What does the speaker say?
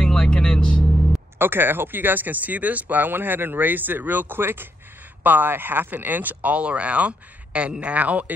Like an inch. Okay, I hope you guys can see this, but I went ahead and raised it real quick by half an inch all around, and now